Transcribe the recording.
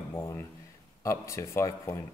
1 up to 5.